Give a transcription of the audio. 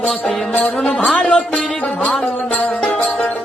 জগতে মরণ ভালো, পীড়িত ভালো না।